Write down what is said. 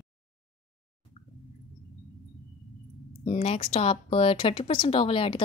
Next आप 30% of वाले article.